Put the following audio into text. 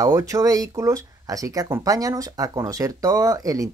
8 vehículos, así que acompáñanos a conocer todo el